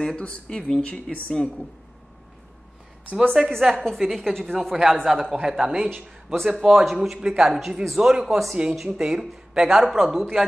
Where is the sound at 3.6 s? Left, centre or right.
Centre.